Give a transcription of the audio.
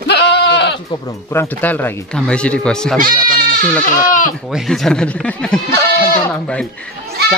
Cukup, Bro. Kurang detail lagi. Tambah sithik, Bos. Tambah apa nih? Ulek-ulek. Kowe jangan nambahi.